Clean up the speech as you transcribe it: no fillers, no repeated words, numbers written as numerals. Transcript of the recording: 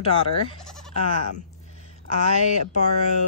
Daughter. I borrowed.